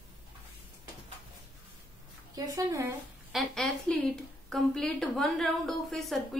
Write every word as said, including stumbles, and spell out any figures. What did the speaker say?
Question है, an athlete complete one round of a circular.